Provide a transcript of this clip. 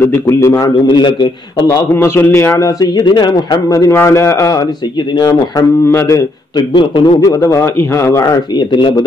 كل معلوم لك. اللهم صل على سيدنا محمد وعلى آل سيدنا محمد، طب القلوب ودوائها وعافية الأبدان.